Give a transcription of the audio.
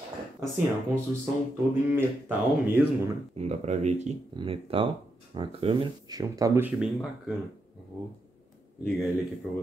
Assim, a construção toda em metal mesmo, né? Como dá pra ver aqui, um metal, uma câmera. Achei um tablet bem bacana. Eu vou ligar ele aqui pra vocês.